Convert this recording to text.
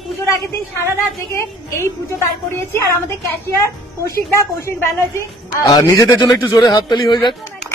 পুজোর আগের দিন সারা রাত জেগে এই পুজো দাঁড় করিয়েছি। আর আমাদের ক্যাশিয়ার কৌশিক দা, কৌশিক ব্যানার্জি। আর নিজেদের জন্য একটু জোরে হাততালি হয়ে যাক।